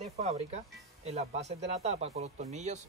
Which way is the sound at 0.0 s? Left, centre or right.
Right.